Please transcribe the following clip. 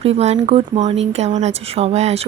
Everyone, good morning. কেমন আছো সবাই? আশা